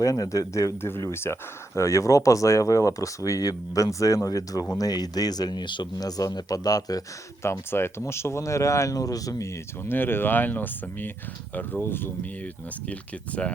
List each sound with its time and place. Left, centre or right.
0.0 s speech: left
0.8 s speech: left
6.0 s speech: left
7.4 s speech: left
9.8 s speech: left
12.9 s speech: centre